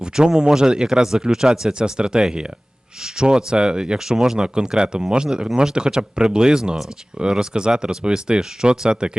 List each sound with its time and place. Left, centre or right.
0.0 s speech: centre